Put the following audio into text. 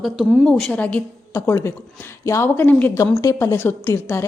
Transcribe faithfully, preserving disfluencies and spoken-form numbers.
ತುಂಬ ಹುಷಾರಾಗಿ ತಗೊಳ್ಬೇಕು. ಯಾವಾಗ ನಿಮಗೆ ಗಮ್ ಟೇಪಲ್ಲೇ ಸುತ್ತಿರ್ತಾರೆ.